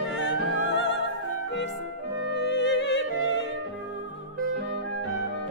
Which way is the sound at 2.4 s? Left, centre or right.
Left.